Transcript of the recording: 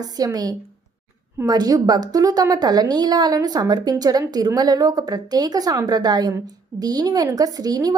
రహస్యమే. మరియు భక్తులు తమ తలనీలాలను సమర్పించడం తిరుమలలో ఒక ప్రత్యేక సాంప్రదాయం. దీని వెనుక.